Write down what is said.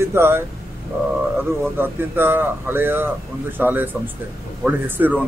ಅದು ಒಂದು ಅತ್ಯಂತ ಹಳೆಯ ಒಂದು ಶಾಲೆ ಸಂಸ್ಥೆ, ಒಳ್ಳೆ ಹೆಸರು.